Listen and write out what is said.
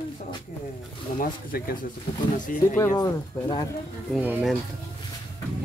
Solo que nomás que se ocupa una silla. Sí, pues vamos a esperar un momento.